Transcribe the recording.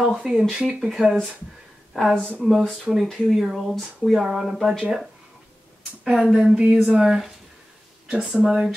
Healthy and cheap because, as most 22-year-olds, we are on a budget. And then these are just some other